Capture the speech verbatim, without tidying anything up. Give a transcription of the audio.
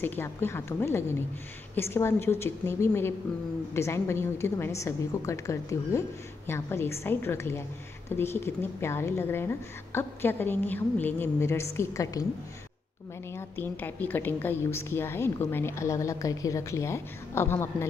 कि आपके हाथों में लगे नहीं। इसके बाद जो जितने भी मेरे डिज़ाइन बनी हुई थी तो मैंने सभी को कट करते हुए यहाँ पर एक साइड रख लिया है। तो देखिए कितने प्यारे लग रहे हैं ना। अब क्या करेंगे, हम लेंगे मिरर्स की कटिंग। तो मैंने यहाँ तीन टाइप की कटिंग का यूज़ किया है, इनको मैंने अलग अलग करके रख लिया है। अब हम अपना